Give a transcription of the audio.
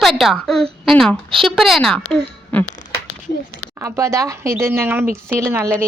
പറ്റോ? ആണോ? ശുപ്പരേനോ? അപ്പോൾ അതാ ഇത് ഞങ്ങൾ മിക്സിയിൽ നല്ല.